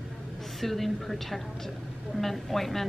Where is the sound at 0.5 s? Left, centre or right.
Centre.